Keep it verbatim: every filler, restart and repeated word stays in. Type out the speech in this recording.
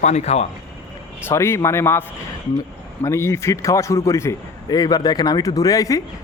পানি খাওয়া, সরি মানে মাছ মানে ই ফিট খাওয়া শুরু করেছে। এইবার দেখেন আমি একটু দূরে আইছি।